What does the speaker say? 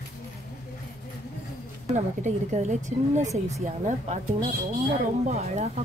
நம்மக்கிட்ட இருக்கிறதுலே சின்ன சைஸ் யானை பார்த்தீங்கன்னா ரொம்ப ரொம்ப அழகாக.